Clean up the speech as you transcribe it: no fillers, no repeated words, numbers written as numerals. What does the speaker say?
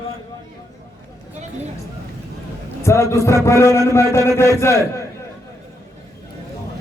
चला, दुसऱ्या पैलवानाने मैदानात यायचंय.